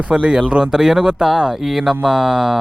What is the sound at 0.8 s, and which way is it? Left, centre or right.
Speech, centre.